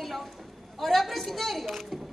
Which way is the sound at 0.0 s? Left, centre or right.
Centre.